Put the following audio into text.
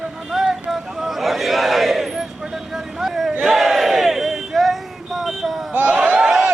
నాయకత్వం దినేష్ పటేల్ గారి జై జై మాతా.